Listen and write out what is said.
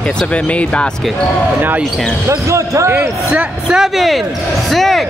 It's a made basket, but now you can't. Let's go, 8, 7, 6.